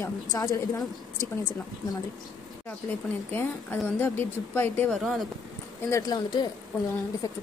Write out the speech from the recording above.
Charger எதுனாலும் stick பண்ணி வச்சுக்கலாம். இந்த மாதிரி அப்ளை பண்ணியிருக்கேன். அது வந்து அப்படியே ட்ரிப் ஆகிட்டே வரும். அது இந்த இடத்துல வந்துட்டு கொஞ்சம் டிஃபெக்ட்.